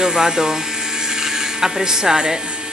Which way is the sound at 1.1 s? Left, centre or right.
Centre.